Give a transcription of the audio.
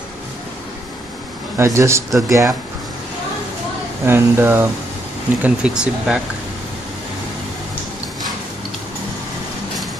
Adjust the gap and you can fix it back.